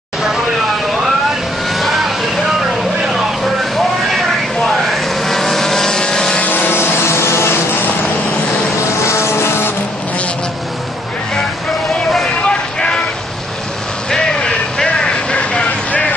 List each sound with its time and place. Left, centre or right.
1.7 s vehicle: centre
4.6 s vehicle: centre
6.5 s vehicle: left
9.0 s vehicle: left
12.4 s vehicle: centre
14.1 s vehicle: centre